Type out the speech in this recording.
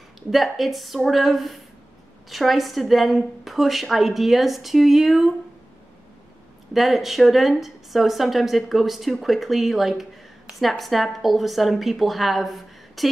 That it sort of tries to then push ideas to you that it shouldn't. So sometimes it goes too quickly, like snap, snap, all of a sudden people have